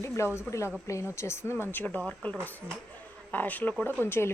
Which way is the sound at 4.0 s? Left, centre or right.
Left.